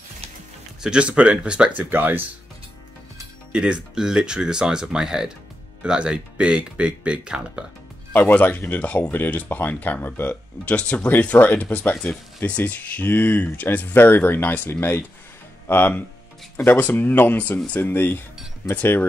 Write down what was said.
So just to put it into perspective, guys, it is literally the size of my head. That is a big, big, big caliper. I was actually going to do the whole video just behind camera, but just to really throw it into perspective, this is huge and it's very, very nicely made. There was some nonsense in the material.